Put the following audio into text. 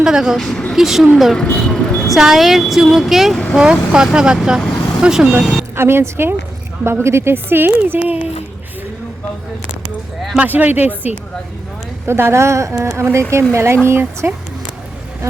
দেখো কি সুন্দর, চায়ের চুমুকে হোক কথাবার্তা, খুব সুন্দর। আমি আজকে বাবুকে দিতে এসেছি, এই যে মাসি বাড়িতে এসেছি। তো দাদা আমাদেরকে মেলায় নিয়ে যাচ্ছে।